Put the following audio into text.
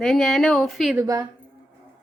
ഞാൻ ഓഫ് ചെയ്തു ബാ.